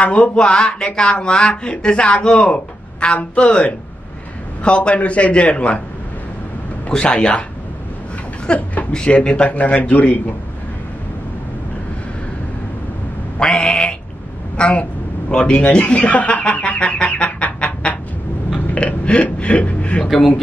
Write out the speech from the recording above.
Sanggup wa dekah mah teu sanggup. Ampun. Hok nu sejen mah. Ku saya. Bisa nitah nangan jurig mah. Weh. Ang loading aja. Oke, mungkin.